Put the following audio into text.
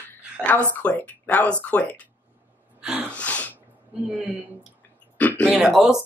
That was quick. That was quick. Bringing it old.